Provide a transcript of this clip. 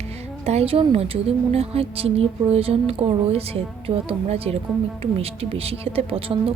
তাই জন্য যদি মনে হয় চিনির প্রয়োজন রয়েছে, তো তোমরা যেরকম একটু মিষ্টি বেশি খেতে পছন্দ।